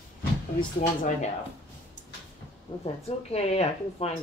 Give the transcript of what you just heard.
At least the ones I have. But that's okay, I can find